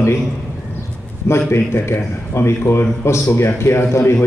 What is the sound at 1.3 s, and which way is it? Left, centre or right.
A man's voice, left.